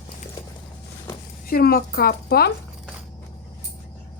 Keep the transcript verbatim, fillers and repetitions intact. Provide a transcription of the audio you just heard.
Фірма Каппа.